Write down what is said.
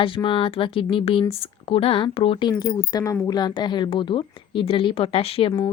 ರಾಜ್ಮಾ ಅಥವಾ kidney beans ಕೂಡ ಪ್ರೋಟೀನ್ಗೆ ಉತ್ತಮ ಮೂಲ ಅಂತ ಹೇಳ್ಬೋದು. ಇದರಲ್ಲಿ ಪೊಟ್ಯಾಷಿಯಮು.